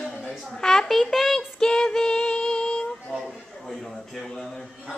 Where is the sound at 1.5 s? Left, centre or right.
Centre.